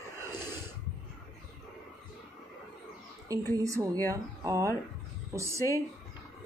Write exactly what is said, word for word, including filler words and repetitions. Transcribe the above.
Increase हो गया और उससे।